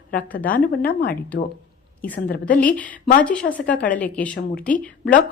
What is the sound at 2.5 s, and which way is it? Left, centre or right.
Speech, centre.